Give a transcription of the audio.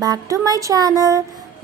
Back to my channel.